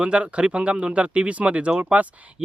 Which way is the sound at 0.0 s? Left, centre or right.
Right.